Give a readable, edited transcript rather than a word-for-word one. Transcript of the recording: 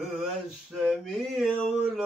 Huves-semi'ul.